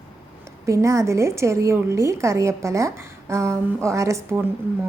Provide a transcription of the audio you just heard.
പിന്നെ അതിൽ ചെറിയ ഉള്ളി, കറിവേപ്പില, അര സ്പൂൺ.